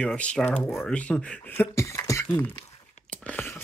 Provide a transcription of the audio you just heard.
Of Star Wars.